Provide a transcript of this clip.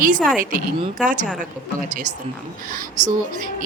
ఈసారి అయితే ఇంకా చాలా గొప్పగా చేస్తున్నాము. సో.